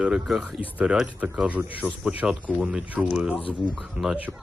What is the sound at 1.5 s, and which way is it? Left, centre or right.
Speech, right.